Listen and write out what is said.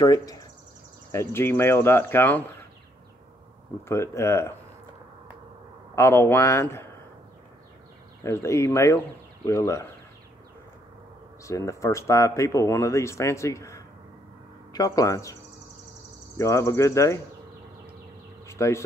trick@gmail.com. We put auto wind as the email. We'll send the first 5 people one of these fancy chalk lines. Y'all have a good day. Stay